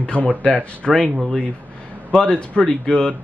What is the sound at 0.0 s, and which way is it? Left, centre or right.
Speech, left.